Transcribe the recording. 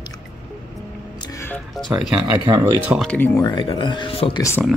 Sorry, I can't really talk anymore. I gotta focus on